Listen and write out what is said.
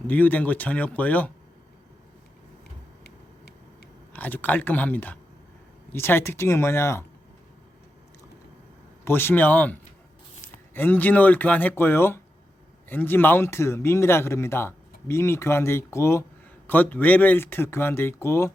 누유된 거 전혀 없고요. 아주 깔끔합니다. 이 차의 특징이 뭐냐, 보시면 엔진오일 교환했고요. 엔진 마운트 미미라 그럽니다. 미미 교환되어 있고, 겉 외벨트 교환되어 있고,